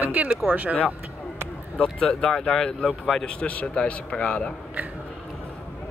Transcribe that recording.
Een kindercorso. Ja, daar lopen wij dus tussen tijdens de parade.